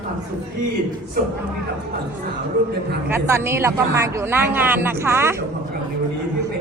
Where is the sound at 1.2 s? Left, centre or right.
Right.